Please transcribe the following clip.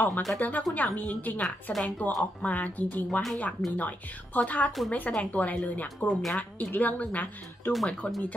ออกมากระเตื้องถ้าคุณอยากมีจริงๆอะแสดงตัวออกมาจริง ๆ ว่าให้อยากมีหน่อย เพราะถ้าคุณไม่แสดงตัวอะไรเลยเนี่ย กลุ่มเนี้ยอีกเรื่องหนึ่งนะ ดูเหมือนคนมี